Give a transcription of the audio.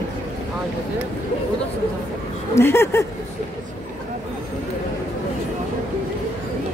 Aa dedi. Burada mısın?